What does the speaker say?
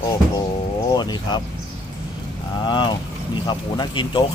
โอ้โห นี่ครับ อ้าว นี่ครับ โอ้ น่ากินโจ๊ก